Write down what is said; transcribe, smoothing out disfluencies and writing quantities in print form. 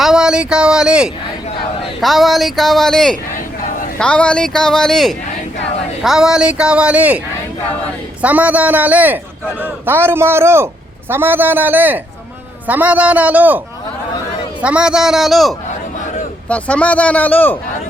కావాలి కావాలి కావాలి కావాలి కావాలి కావాలి కావాలి కావాలి. సమాధానాలే తారుమారు, సమాధానాలే సమాధానాలు సమాధానాలు సమాధానాలు.